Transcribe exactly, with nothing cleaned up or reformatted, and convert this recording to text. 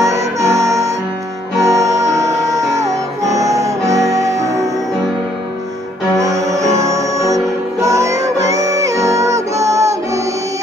Fly away, oh glory.